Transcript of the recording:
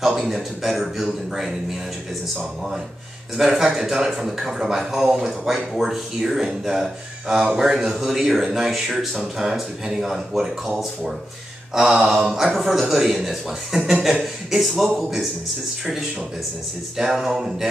Helping them to better build and brand and manage a business online. As a matter of fact, I've done it from the comfort of my home with a whiteboard here and wearing a hoodie or a nice shirt sometimes, depending on what it calls for. I prefer the hoodie in this one. It's local business, it's traditional business, it's down home and down.